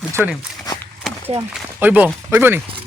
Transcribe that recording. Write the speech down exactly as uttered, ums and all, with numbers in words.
বুঝছো নি? আচ্ছা। ওইব ওইব নি।